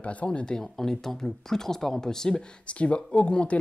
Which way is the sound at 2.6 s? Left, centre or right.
Left.